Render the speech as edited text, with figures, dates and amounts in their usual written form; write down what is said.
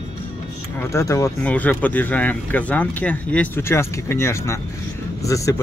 Вот это вот мы уже подъезжаем к Казанке. Есть участки, конечно, засыпаны.